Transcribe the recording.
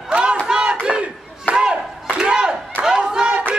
Azadî! Jin, jiyan, azadî!